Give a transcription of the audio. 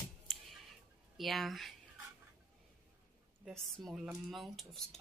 Yeah, the small amount of stuff.